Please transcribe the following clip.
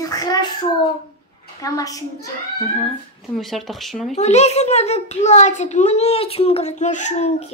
Хорошо. На машинке. Ага. Ты мой сарта хорошо. Ну, если надо платят, мы не чем играть машинки.